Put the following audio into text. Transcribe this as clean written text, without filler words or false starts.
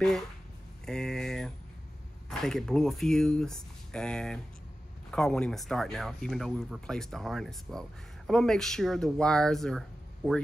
Bit, and I think it blew a fuse, and the car won't even start now, even though we replaced the harness. So I'm gonna make sure the wires are where.